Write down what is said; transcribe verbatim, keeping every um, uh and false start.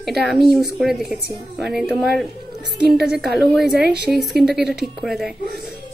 এটা আমি ইউজ করে দেখেছি, মানে তোমার স্কিনটা যে কালো হয়ে যায় সেই স্কিনটাকে এটা ঠিক করে দেয়।